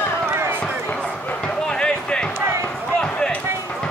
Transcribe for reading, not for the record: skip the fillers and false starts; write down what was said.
Come on, Hastings! Fuck this!